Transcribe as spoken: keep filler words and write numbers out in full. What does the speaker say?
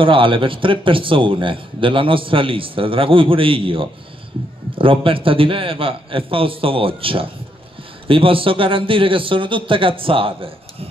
Per tre persone della nostra lista, tra cui pure io, Roberta Di Leva e Fausto Voccia. Vi posso garantire che sono tutte cazzate.